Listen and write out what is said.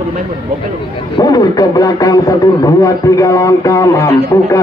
Mundur ke belakang 1, 2, 3 langkah, mampukah?